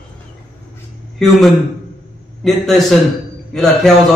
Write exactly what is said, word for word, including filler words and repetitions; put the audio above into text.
Human Detection, nghĩa là theo dõi.